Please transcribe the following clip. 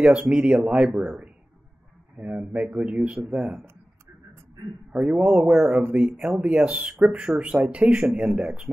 LDS Media Library and make good use of that. Are you all aware of the LDS Scripture Citation Index?